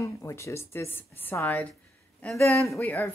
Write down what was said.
Which is this side. And then we are